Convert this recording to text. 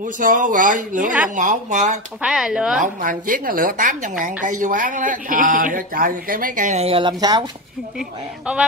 Mua xô rồi, lựa vòng một mà. Không phải là lựa. Một mà chiếc nó lựa 800 ngàn cây vô bán đó. Trời ơi trời, cái mấy cây này rồi làm sao? Không.